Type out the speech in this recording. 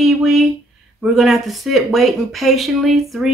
We're going to have to sit waiting patiently 3